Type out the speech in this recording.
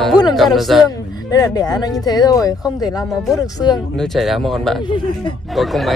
Vuốt làm sao được xương. Đây là đẻ nó như thế rồi, không thể nào mà vuốt được xương. Nước chảy đá mòn bạn. Có con máy.